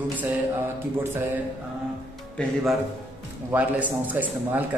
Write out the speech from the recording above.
से कीबोर्ड से पहली बार वायरलेस माउस का इस्तेमाल कर।